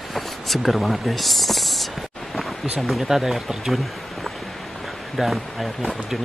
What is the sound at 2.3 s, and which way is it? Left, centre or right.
Speech, centre.